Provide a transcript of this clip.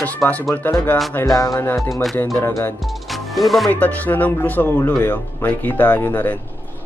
As possible talaga, kailangan nating ma-gender agad. Yung iba may touch na ng blue sa ulo eh, oh. Makikita nyo na rin.